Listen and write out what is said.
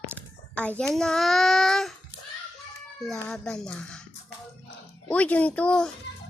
Ayan na. Laban na. Uy, yun to.